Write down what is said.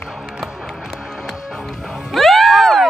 Woo!